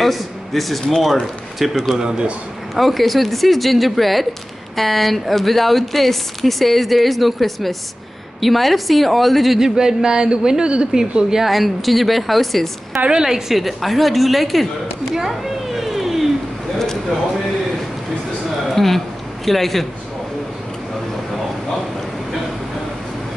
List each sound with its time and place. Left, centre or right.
0.0 s speech: centre
2.0 s speech: centre
2.7 s speech: centre
9.6 s speech: centre
13.1 s speech: centre
15.1 s a sound: centre
16.7 s a sound: centre
18.8 s speech: centre